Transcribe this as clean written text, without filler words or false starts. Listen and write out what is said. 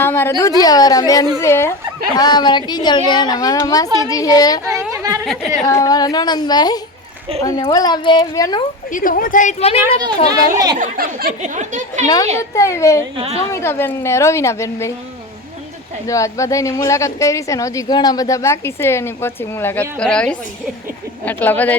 અમારા દુધિયા વાળા બેન છે, આ અમારા કિંજલ બેન, અમારા માસીજી છે, આ અમારા નણંદભાઈ અને ઓલા બે બેનું ઈ તો શું થાય ઈ તો મને નથી ખબર. નણંદ જ થઈ બે, સુમિતા બેન ને રવીના બેન બે. જો આજ બધાની મુલાકાત કરી છે ને હજી ઘણા બધા બાકી છે, એની પછી મુલાકાત કરાવીશ. એટલા બધા.